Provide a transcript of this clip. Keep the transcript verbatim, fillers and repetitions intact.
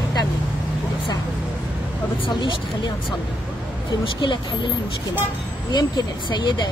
تهتم بلبسها، ما بتصليش تخليها تصلي، في مشكلة تحل لها المشكلة. ويمكن السيدة.